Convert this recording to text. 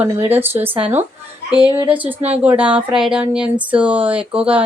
కొన్ని వీడియోస్ చూశాను. ఏ వీడియో చూసినా కూడా ఫ్రైడ్ ఆనియన్స్ ఎక్కువగా.